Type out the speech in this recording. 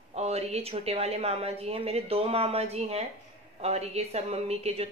और ये छोटे वाले मामा जी हैं, मेरे दो मामा जी हैं। और ये सब मम्मी के जो